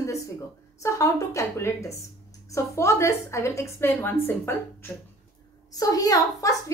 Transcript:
In this figure. So how to calculate this? So for this I will explain one simple trick. So here first we